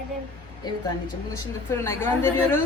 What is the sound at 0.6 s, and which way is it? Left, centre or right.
A woman's voice, centre.